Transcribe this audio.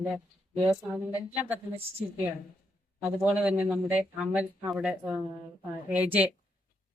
ഉപയോഗ സാധനങ്ങളെല്ലാം കത്തി നശിച്ചിരിക്കുകയാണ്. അതുപോലെ തന്നെ നമ്മുടെ അമൽ അവിടെ AJ.